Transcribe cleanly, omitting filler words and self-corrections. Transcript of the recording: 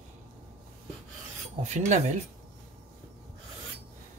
En fines lamelles.